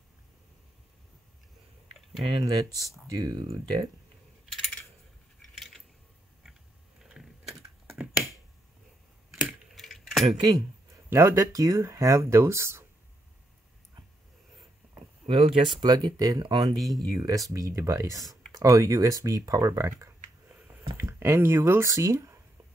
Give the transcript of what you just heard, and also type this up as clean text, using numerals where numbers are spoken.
And let's do that. Okay, now that you have those, we'll just plug it in on the USB device or USB power bank. And you will see